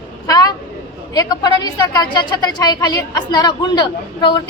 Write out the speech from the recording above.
हा एक फडणवीस सरकारच्या छत्रछायेखाली असणारा गुंड प्रवृत्ती.